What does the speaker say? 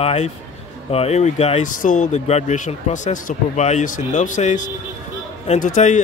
Live in regards to the graduation process to provide you synopsis and to tell you.